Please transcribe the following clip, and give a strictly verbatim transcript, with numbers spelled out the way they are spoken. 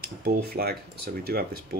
Bull flag. So we do have this bull.